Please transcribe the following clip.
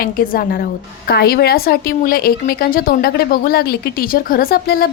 बँकेत जाणार आहोत. काही वेळासाठी मुलं एकमेकांच्या तोंडाकडे बघू लागली की टीचर खरंच आपल्याला.